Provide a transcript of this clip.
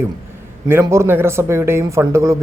നിലമ്പൂർ നഗരസഭയുടെയും ഫണ്ടുകൾ.